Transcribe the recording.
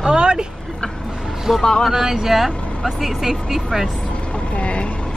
Oh, di bawa pawang. Tenang aja, pasti safety first. Oke.